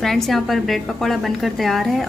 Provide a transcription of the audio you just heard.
Friends, यहाँ पर bread pakora बनकर तैयार है।